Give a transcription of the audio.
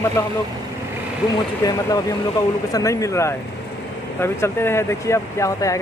मतलब हम लोग गुम हो चुके हैं, मतलब अभी हम लोग का वो लोकेशन नहीं मिल रहा है। तो अभी चलते रहे, देखिए अब क्या होता है आगे।